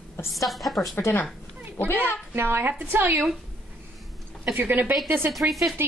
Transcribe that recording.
Of stuffed peppers for dinner. We'll be back. Now I have to tell you, if you're going to bake this at 350,